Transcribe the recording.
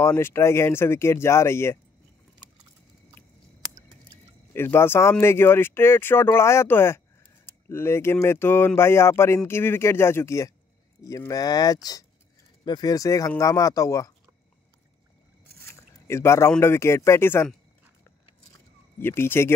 On strike hand से wicket जा रही है। इस बार सामने की ओर स्ट्रेट शॉट उड़ाया तो है, लेकिन मिथुन भाई यहाँ पर इनकी भी विकेट जा चुकी है। ये मैच में फिर से एक हंगामा आता हुआ। इस बार राउंड विकेट पैटिसन, ये पीछे की।